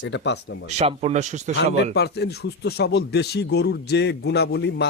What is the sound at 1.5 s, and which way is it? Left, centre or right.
Speech, left.